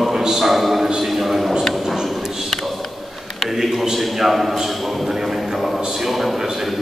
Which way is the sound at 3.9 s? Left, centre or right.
Centre.